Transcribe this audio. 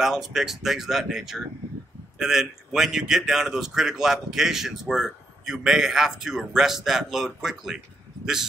Balance picks and things of that nature. And then when you get down to those critical applications where you may have to arrest that load quickly, this is